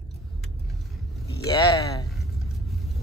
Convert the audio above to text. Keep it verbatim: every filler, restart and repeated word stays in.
Yeah.